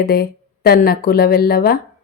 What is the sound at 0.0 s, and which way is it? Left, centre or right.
A woman's voice, left.